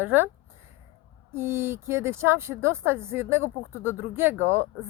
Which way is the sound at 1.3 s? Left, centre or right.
Centre.